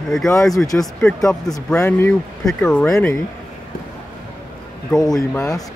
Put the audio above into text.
Hey guys, we just picked up this brand new Picarini goalie mask.